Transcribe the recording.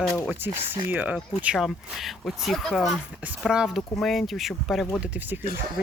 Оці всі куча оцих справ, документів, щоб переводити всіх в